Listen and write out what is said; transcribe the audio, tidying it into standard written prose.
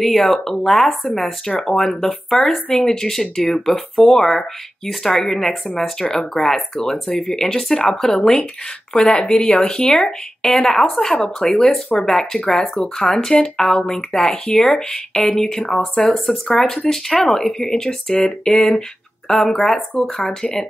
Video last semester on the first thing that you should do before you start your next semester of grad school. And so if you're interested, I'll put a link for that video here. And I also have a playlist for back to grad school content. I'll link that here. And you can also subscribe to this channel if you're interested in grad school content and